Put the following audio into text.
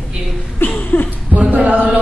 Por otro lado,